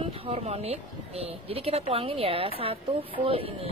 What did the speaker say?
Hormonic nih. Jadi kita tuangin ya satu full ini.